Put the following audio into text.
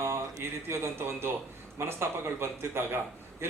ಈ ರೀತಿಯಾದಂಥ ಒಂದು ಮನಸ್ತಾಪಗಳು ಬರ್ತಿದ್ದಾಗ.